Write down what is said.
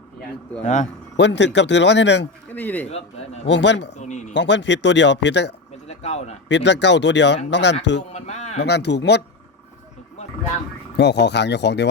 นะเพิ่นถึกกับถือรางวัลที่หนึ่ง ก็ดีดิ ของเพิ่น ตัวนี้นี่ ของเพิ่นผิดตัวเดียว ผิดแต่ เป็นแต่เก้านะ ผิดแต่เก้าตัวเดียว นอกนั้นถูก มันมา นอกนั้นถูกหมด ก็ขอขางเจ้าของแต่